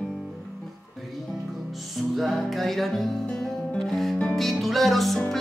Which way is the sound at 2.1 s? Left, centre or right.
Centre.